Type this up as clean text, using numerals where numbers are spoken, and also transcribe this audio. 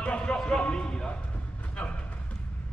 Drop, drop, drop.